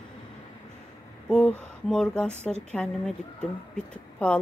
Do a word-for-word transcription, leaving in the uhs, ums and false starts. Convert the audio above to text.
Bu morgansları kendime diktim. Bir tık pahalı.